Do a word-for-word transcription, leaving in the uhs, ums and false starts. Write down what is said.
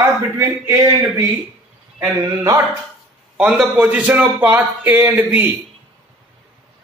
Path between A and B and not on the position of path A and B.